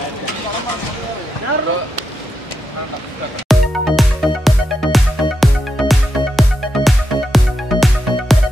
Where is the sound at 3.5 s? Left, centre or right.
Centre.